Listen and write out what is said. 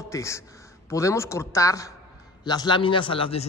Podemos cortar las láminas a las necesidades.